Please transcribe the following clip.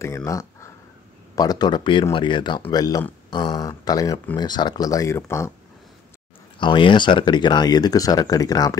பார்த்தீங்கன்னா படத்தோட பேர் மாதிரியே தான் வெள்ளம். தலைவன் எப்பவுமே சரக்கில் தான் இருப்பான். அவன் ஏன் சரக்கு அடிக்கிறான், எதுக்கு சரக்கு அடிக்கிறான்?